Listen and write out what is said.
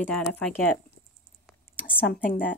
That if I get something that